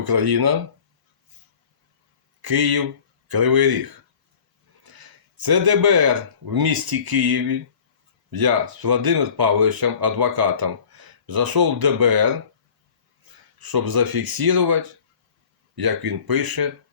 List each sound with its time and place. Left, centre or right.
0.0 s speech: right
2.4 s speech: right
4.9 s a sound: right
5.4 s speech: right
13.6 s speech: right